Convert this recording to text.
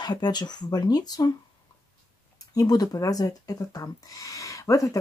Опять же в больницу. И буду повязывать это там. В этот